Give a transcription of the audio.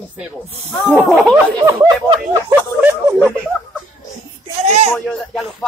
Un cebo. Mi madre es un cebo retrasado, ya no puede. Que pollo ya lo.